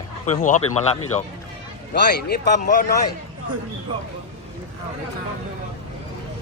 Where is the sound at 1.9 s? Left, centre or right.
Left.